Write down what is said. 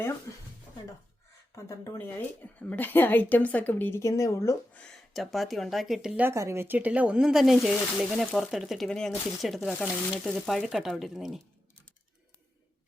കണ്ടോ, 12 മണിയായി. നമ്മുടെ ഐറ്റംസൊക്കെ ഇവിടെ ഇരിക്കുന്നേ ഉള്ളൂ. ചപ്പാത്തി ഉണ്ടാക്കിയിട്ടില്ല, കറി വെച്ചിട്ടില്ല, ഒന്നും തന്നെ ചെയ്തിട്ടില്ല. ഇവനെ പുറത്തെടുത്തിട്ട് ഇവനെ അങ്ങ് തിരിച്ചെടുത്ത് വെക്കണം. എന്നിട്ട് ഇത് പഴുക്കട്ടെ അവിടെ ഇരുന്നിനി.